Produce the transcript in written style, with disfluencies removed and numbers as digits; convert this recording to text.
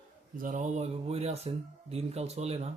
যারা অভাবে বইরে আছেন, দিনকাল চলে না।